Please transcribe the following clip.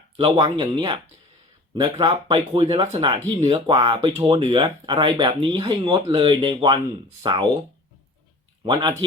ระวังอย่างเนี้ย นะครับ ไปคุยในลักษณะที่เหนือกว่าไปโชว์เหนืออะไรแบบนี้ให้งดเลยในวันเสาร์ วันอาทิตย์